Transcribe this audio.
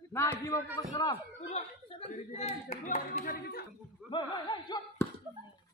नाय गेमाव फकास खालाम।